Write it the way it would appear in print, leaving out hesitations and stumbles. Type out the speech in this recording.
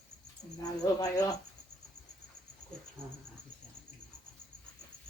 มาเยอะมาเยอะ